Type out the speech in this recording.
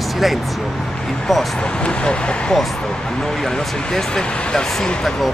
Silenzio imposto, appunto opposto a noi, alle nostre richieste, dal sindaco